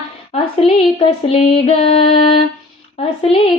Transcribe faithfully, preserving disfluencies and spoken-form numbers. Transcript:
असली कसली ग, असली.